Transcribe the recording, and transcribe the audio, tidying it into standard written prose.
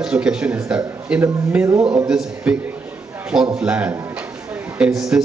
Location is that in the middle of this big plot of land is this.